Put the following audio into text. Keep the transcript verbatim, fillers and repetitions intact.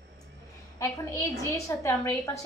এখন এই জি এর সাথে আমরা এই পাশে।